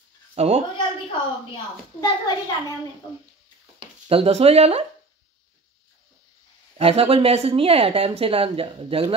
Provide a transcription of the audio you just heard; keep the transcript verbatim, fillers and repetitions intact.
अब वो तो जल्दी खाओ अपनी, आओ। दस बजे जाना है मेरे को। कल दस बजे जाना? ऐसा कोई मैसेज नहीं आया टाइम से ना जगना।